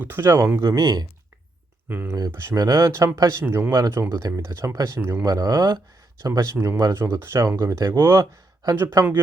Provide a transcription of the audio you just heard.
투자 원금이 보시면은 1,086만 원 정도 됩니다. 1,086만 원, 1,086만 원 정도 투자 원금이 되고 한 주 평균.